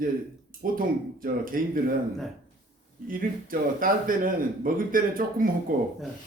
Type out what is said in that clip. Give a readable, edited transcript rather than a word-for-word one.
이제 보통 저 개인들은 네. 이를 저 딸 때는 먹을 때는 조금 먹고 네.